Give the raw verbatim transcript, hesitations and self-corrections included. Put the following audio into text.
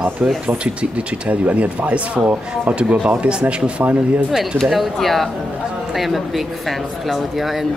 Carpet. What did, did she tell you? Any advice for how to go about this national final here Well, today? Claudia, I am a big fan of Claudia, and.